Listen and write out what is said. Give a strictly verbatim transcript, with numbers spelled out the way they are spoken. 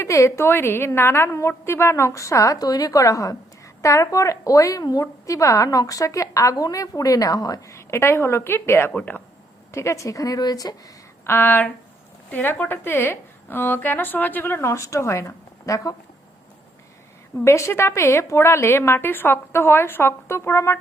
দিয়ে তৈরি নানান মূর্তি বা নকশা তৈরি করা হয়। তারপর ওই মূর্তি বা নকশাকে আগুনে পুড়ে নেওয়া হয়। এটাই হলো কি টেরাকোটা। ঠিক আছে, এখানে রয়েছে। আর টেরাকোটাতে কেন সহজে এগুলো নষ্ট হয় না? দেখো, বেশি তাপে পোড়ালে মাটি শক্ত হয়, শক্ত পোড়া মাটি।